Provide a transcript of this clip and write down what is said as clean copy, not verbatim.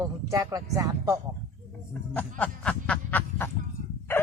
ฮู้จักรักษาปอบ